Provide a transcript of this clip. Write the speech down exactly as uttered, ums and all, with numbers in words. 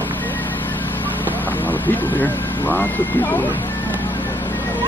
A lot of people here. Lots of people here.